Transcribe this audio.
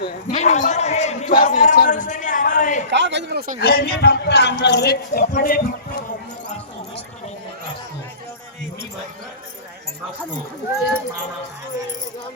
मी आभार आहे, मी म्हातारा माणूस आहे, मी आभार आहे. काय पाहिजे मला सांग. अरे मी फक्त अंगावले कपडे फक्त बदलत असतो, वस्त्र बदलत असतो, मी बदलत नसतो. असं बाबा सांगतात.